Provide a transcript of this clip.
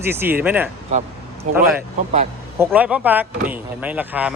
44ไหมเนี่ย ครับ เท่าไหร่ 600พร้อมปาก 600พร้อมปากนี่เห็นไหมราคา